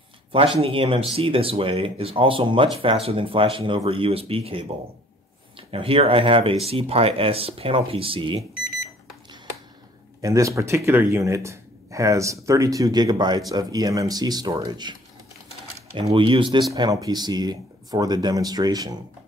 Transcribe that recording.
Flashing the eMMC this way is also much faster than flashing it over a USB cable. Now here I have a SeaPi S panel PC, and this particular unit has 32 gigabytes of eMMC storage. And we'll use this panel PC for the demonstration.